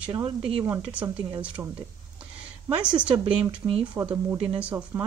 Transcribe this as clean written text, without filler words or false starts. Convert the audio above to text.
Or he wanted something else from them. My sister blamed me for the moodiness of my